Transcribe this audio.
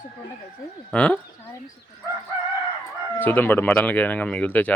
చూద్దాం పట్టు, మటన్లకి ఏమైనా మిగిలితే.